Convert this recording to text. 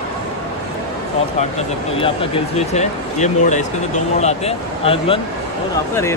तो आप स्टार्ट कर सकते हो। ये आपका किल स्विच है, ये मोड है, इसके अंदर दो मोड आते हैं, अर्बन और आपका रेन।